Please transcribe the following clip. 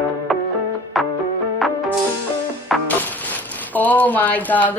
Oh my god.